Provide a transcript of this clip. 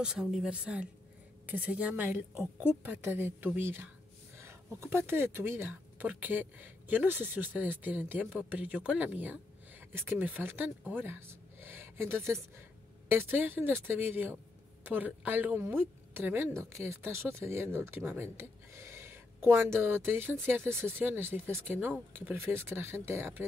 Cosa universal que se llama el ocúpate de tu vida. Ocúpate de tu vida, porque yo no sé si ustedes tienen tiempo, pero yo con la mía es que me faltan horas. Entonces, estoy haciendo este vídeo por algo muy tremendo que está sucediendo últimamente. Cuando te dicen si haces sesiones, dices que no, que prefieres que la gente aprenda.